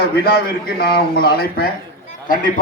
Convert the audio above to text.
விழாவிற்கு நான் உங்களை அழைப்பேன் கண்டிப்பா.